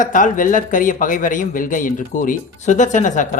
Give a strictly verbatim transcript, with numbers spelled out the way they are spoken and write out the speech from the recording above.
வெல்லற்கரிய பகைவரையும் வெல்க என்று கூறி சுதர்சன சக்கரம்.